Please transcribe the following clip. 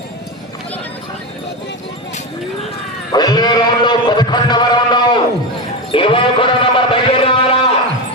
వెళ్ళే round 11వ round 21వ number బయలుదేరాలా.